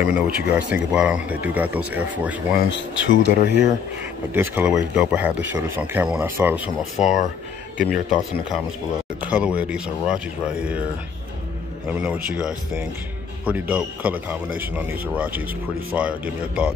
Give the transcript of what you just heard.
Let me know what you guys think about them. They do got those Air Force Ones, two that are here, but this colorway is dope. I had to show this on camera when I saw this from afar. Give me your thoughts in the comments below. The colorway of these Huaraches right here. Let me know what you guys think. Pretty dope color combination on these Huaraches. Pretty fire. Give me your thoughts.